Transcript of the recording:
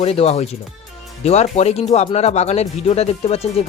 করে দেওয়া হয়েছিল। দেওয়ার পরে কিন্তু আপনারা বাগানের ভিডিওটা দেখতে পাচ্ছেন যে।